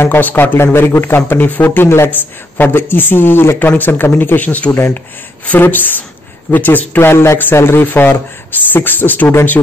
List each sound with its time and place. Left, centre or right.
0.0 s speech: left